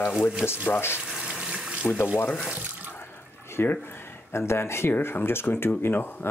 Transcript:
With this brush with the water here, and then here I'm just going to, you know,